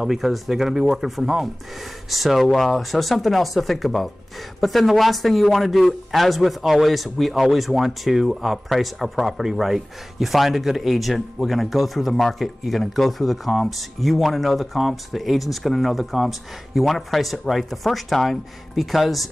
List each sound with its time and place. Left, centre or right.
0.0 s speech: centre